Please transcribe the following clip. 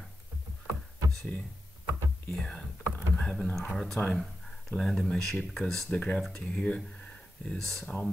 See, yeah, I'm having a hard time landing my ship because the gravity here is